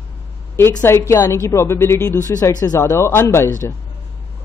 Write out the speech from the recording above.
एक साइड के आने की प्रोबेबिलिटी दूसरी साइड से ज़्यादा हो, अनबाइस्ड है।